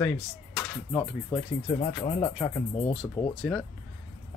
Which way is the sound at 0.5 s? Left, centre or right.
Centre.